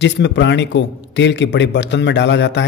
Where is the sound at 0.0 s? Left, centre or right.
Left.